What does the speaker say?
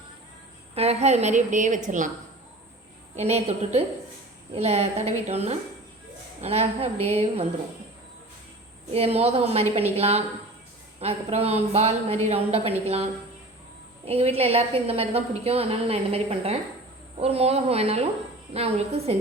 அழகாக இது மாதிரி இப்படியே வச்சிடலாம். எண்ணெயை தொட்டுட்டு இதில் தடவிட்டோம்னா அழகாக அப்படியே வந்துடும். இதை மோதகம் மாதிரி பண்ணிக்கலாம். அதுக்கப்புறம் பால் மாதிரி ரவுண்டாக பண்ணிக்கலாம். எங்கள் வீட்டில் எல்லாேருக்கும் இந்த மாதிரி தான் பிடிக்கும். அதனால் நான் இந்த மாதிரி பண்ணுறேன். ஒரு மோதகம் வேணாலும் நான் உங்களுக்கு செஞ்சு.